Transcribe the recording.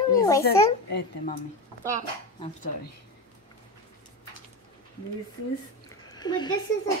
This is Este, mami. Yeah. I'm sorry. This is. But this is a